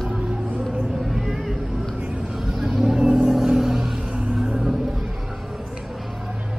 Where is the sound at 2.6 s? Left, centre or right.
Centre.